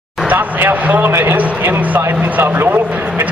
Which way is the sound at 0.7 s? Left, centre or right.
Right.